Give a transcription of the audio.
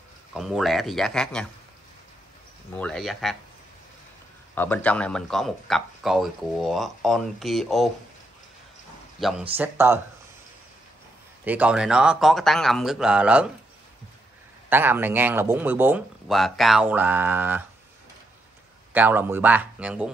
Còn mua lẻ thì giá khác nha, mua lẻ giá khác. Ở bên trong này mình có một cặp còi của Onkyo dòng Setter. Thì còi này nó có cái tán âm rất là lớn. Tán âm này ngang là 44 và cao là 13, ngang 4.